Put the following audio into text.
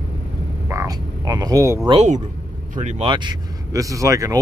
Wow, on the whole road, pretty much. This is like an